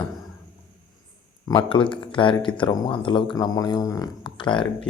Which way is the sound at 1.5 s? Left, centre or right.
Left.